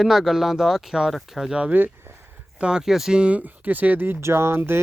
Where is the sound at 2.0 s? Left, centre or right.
Right.